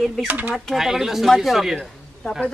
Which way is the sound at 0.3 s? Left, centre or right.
Right.